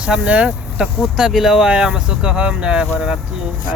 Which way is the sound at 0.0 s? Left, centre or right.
Right.